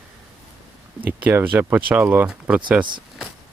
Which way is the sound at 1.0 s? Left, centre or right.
Right.